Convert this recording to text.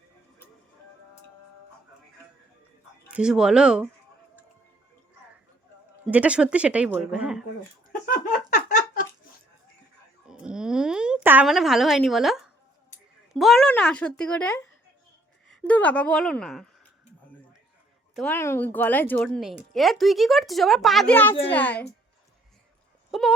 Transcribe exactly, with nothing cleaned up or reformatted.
কিছু বলো, যেটা সত্যি সেটাই বলবে। হ্যাঁ, উম, তার মানে ভালো হয়নি বলো, বলো না সত্যি করে। দূর বাবা, বলো না, তোমার গলায় জোর নেই। এ তুই কি করছিস? আবার পা দিয়ে আঁচড়ায়। ও।